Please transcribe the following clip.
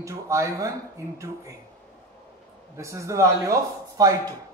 Into I1 into A. This is the value of phi 2.